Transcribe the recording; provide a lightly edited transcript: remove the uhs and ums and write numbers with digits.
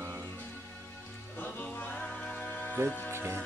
Red.